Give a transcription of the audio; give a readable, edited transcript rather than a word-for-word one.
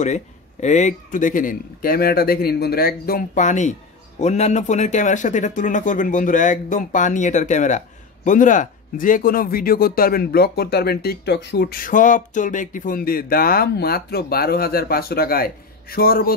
করে একটু দেখে নিন, ক্যামেরাটা দেখে নিন বন্ধুরা, একদম পানি। অন্যান্য ফোনের ক্যামেরার সাথে এটা তুলনা করবেন বন্ধুরা, একদম পানি এটার ক্যামেরা। বন্ধুরা যে কোনো ভিডিও করতে পারবেন, ব্লগ করতে পারবেন, টিকটক শুট সব চলবে একটি ফোন দিয়ে। দাম মাত্র 12,500 টাকায়। সর্ব।